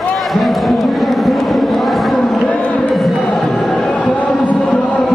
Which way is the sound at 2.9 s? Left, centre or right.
Centre.